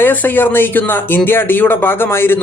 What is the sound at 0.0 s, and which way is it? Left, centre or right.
Speech, left.